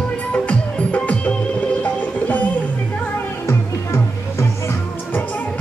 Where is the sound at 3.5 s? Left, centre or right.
Left.